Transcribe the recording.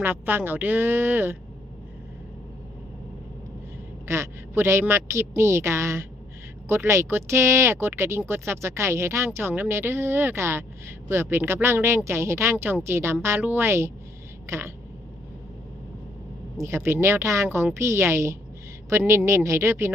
รับฟังเอาเด้อ ค่ะ ผู้ใดมักคลิปนี้ก็ กดไลค์กดแชร์กดกระดิ่งกด Subscribe ให้ทางช่องนำแน่เด้อค่ะ เพื่อเป็นกำลังแรงใจให้ทางช่องเจดำพารวย ค่ะ นี่ค่ะเป็นแนวทางของพี่ใหญ่เพิ่นเน้นๆให้เด้อพี่